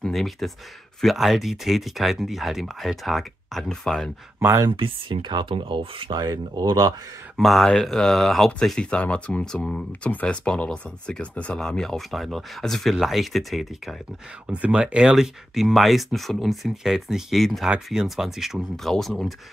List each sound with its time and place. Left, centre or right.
0.0 s speech: centre
6.1 s speech: right
7.3 s speech: centre
9.4 s speech: centre
10.0 s speech: centre
14.5 s speech: centre